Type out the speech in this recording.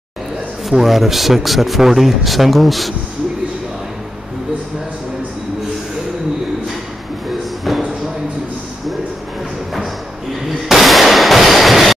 4 out of 6 at 40 singles. Swedish guy who this past Wednesday was in the news because he was trying to split atoms in his.